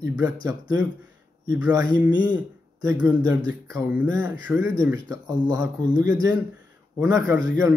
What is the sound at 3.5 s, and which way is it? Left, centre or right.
A man's voice, centre.